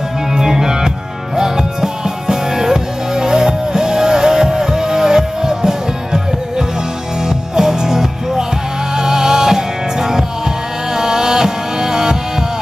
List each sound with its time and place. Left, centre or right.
0.4 s music: centre
7.2 s music: centre